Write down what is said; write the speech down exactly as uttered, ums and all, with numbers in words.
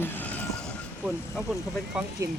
ปุ่นของปุ่นก็เป็นของกิน